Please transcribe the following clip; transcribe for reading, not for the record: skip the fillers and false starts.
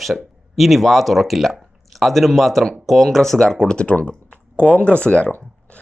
ഇനി വാ തുറക്കില്ല. അതിനും മാത്രം കോൺഗ്രസ്സുകാർ കൊടുത്തിട്ടുണ്ട്. കോൺഗ്രസ്സുകാരോ?